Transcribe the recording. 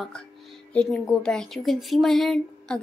Let me go back. You can see my hand.